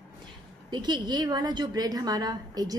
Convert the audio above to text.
देखिए ये वाला जो ब्रेड हमारा एजेस।